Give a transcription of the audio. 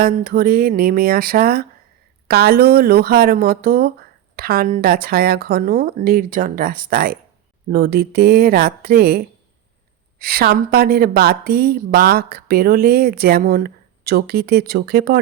ধরে নেমে আসা কালো লোহার মতো ঠান্ডা ছায়াঘন নির্জন রাস্তায়। নদীতে রাত্রে সাম্পানের বাতি বাঁক পেরোলে যেমন চকিতে চোখে পড়ে।